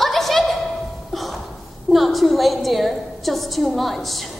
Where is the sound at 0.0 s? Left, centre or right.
Centre.